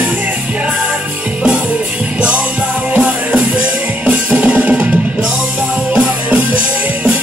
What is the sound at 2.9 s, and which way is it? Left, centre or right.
Music, centre.